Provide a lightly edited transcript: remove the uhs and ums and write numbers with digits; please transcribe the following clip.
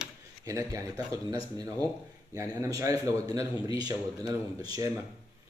هناك، يعني تاخد الناس من هنا اهو. يعني أنا مش عارف لو ودينا لهم ريشه وودينا لهم برشامه.